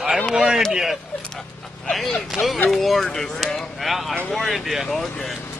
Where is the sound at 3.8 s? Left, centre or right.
Centre.